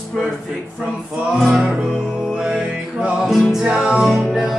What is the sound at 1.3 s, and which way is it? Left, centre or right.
Music, centre.